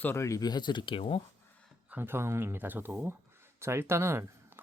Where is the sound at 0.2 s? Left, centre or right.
Left.